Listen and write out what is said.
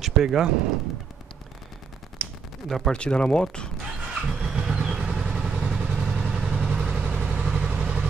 Pegar da partida na moto.